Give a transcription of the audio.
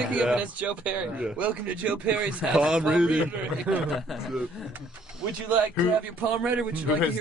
Thinking of it as Joe Perry. Yeah. Welcome to Joe Perry's house. Palm reading. Would you like to have your palm read, or would you like to hear